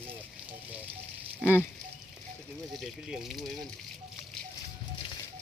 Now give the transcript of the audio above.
มันจะได้ไปเลี้ยงหน่วยมัน